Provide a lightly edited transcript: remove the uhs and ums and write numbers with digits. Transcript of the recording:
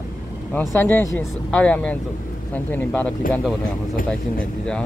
然后3000型是二两面组，3008的皮干豆同样红色带新的，然后。